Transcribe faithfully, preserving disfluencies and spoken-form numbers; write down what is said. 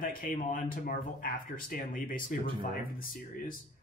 That came on to Marvel after Stan Lee basically revived the series.